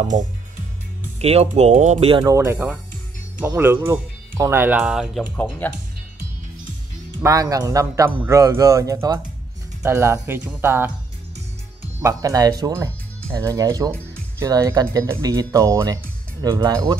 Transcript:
Một cái ốp gỗ piano này các bác, bóng lưỡng luôn. Con này là dòng khủng nha, 3500 RG nha các bác. Đây là khi chúng ta bật cái này xuống này, nó nhảy xuống, chúng ta canh chỉnh được digital này, đường line out.